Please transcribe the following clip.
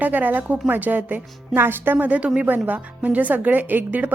करायला खूप मजा येते. नाश्त्यामध्ये तुम्ही बनवा, म्हणजे सगळे 1-1.5.